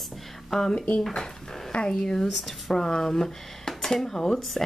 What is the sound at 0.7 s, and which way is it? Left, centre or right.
Speech, left.